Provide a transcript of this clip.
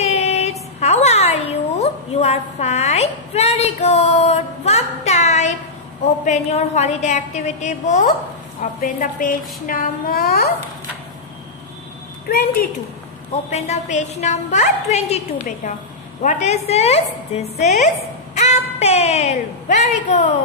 Kids, how are you? You are fine? Very good. Work time. Open your holiday activity book. Open the page number 22. Open the page number 22, beta. What is this? This is apple. Very good.